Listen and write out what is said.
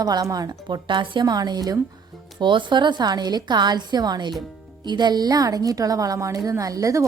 വളമാണ്. പൊട്ടാസ്യം ആണെങ്കിലും ഫോസ്ഫറസ് ആണെങ്കിലും കാൽസ്യം ആണെങ്കിലും ഇതെല്ലാം അടങ്ങിയിട്ടുള്ള വളമാണ്. ഇത് നല്ലതുപോലെ.